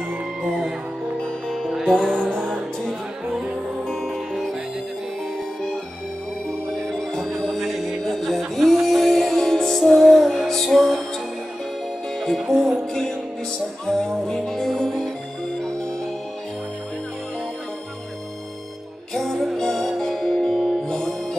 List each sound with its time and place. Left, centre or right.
0.4 s music: centre
1.9 s music: centre
6.9 s music: centre
12.2 s music: centre
19.1 s music: centre